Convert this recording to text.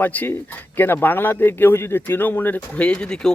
পাচ্ছি কেন বাংলাতে কেউ যদি তৃণমূলের হয়ে যদি কেউ।